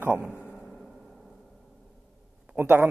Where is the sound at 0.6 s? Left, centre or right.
Centre.